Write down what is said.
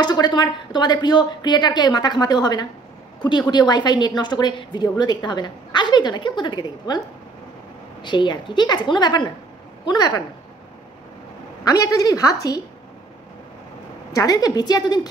করে তোমাদের প্রিয় ক্রিয়েটারকে মাথা ঘামাতেও হবে না, খুঁটিয়ে খুঁটিয়ে ওয়াইফাই নেট নষ্ট করে ভিডিওগুলো দেখতে হবে না। আসবেই তো না, কেউ কোথা থেকে দেখবে বল? সেই আর কি, ঠিক আছে, কোনো ব্যাপার না, কোনো ব্যাপার না। আমি একটা জিনিস ভাবছি, যাদেরকে বেঁচে এতদিন।